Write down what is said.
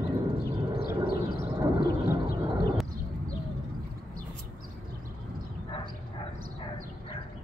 (no speech)